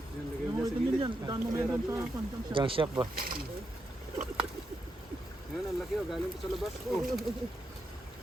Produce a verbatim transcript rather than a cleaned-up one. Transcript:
Yan, lagay mo dyan sa gilid. Yan, idaan mo doon sa kwan. Junk shop ba? Yan, ang laki oh. Galing pa sa labas. Oh.